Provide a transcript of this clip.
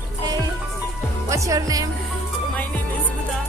Hey, what's your name? My name is Huda.